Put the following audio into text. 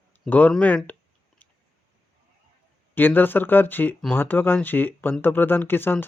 Government केंद्र सरकारची महत्त्वाकांक्षी पंतप्रधान किसान.